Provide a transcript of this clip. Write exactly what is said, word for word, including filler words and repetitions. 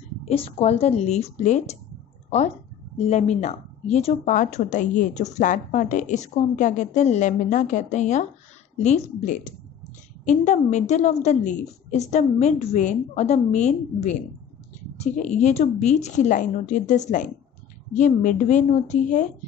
Is called the leaf blade और lamina. ये जो पार्ट होता है, ये जो फ्लैट पार्ट है, इसको हम क्या कहते हैं? लेमिना कहते हैं या leaf blade. In the middle of the leaf is the mid vein और the main vein. ठीक है, ये जो बीच की लाइन होती है, this line, ये मिड when होती है।